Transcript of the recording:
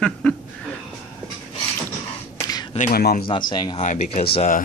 I think my mom's not saying hi because